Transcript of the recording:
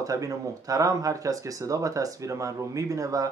مخاطبین محترم، هر کس که صدا و تصویر من رو می‌بینه و.